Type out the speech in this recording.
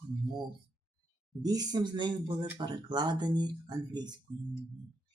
мов. Вісім з них були перекладені англійською мовою.